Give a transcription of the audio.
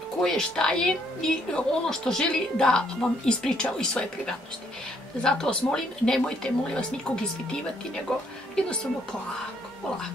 Ko je, šta je i ono što želi da vam ispriča iz svoje privatnosti. Zato vas molim, nemojte, molim vas, nikog ispitivati, nego jednostavno polako, polako.